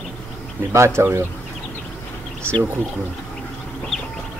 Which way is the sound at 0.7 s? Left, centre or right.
Right.